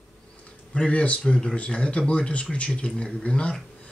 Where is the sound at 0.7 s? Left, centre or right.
Left.